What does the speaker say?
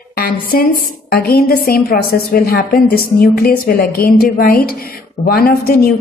And since again the same process will happen, this nucleus will again divide. One of the